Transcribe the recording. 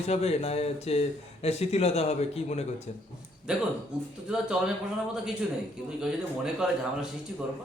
হবে না হচ্ছে শিথিলতা হবে, কি মনে করছেন? দেখুন, উত্তেজনা চরমে পৌঁছানোর মতো কিছু নেই, কিন্তু কেউ যদি মনে করে ঝামেলা সৃষ্টি করবো।